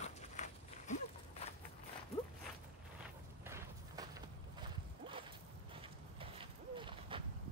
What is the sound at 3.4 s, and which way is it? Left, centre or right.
Walk, centre.